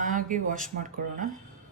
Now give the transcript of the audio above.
ಚೆನ್ನಾಗಿ ವಾಶ್ ಮಾಡ್ಕೊಳ್ಳೋಣ.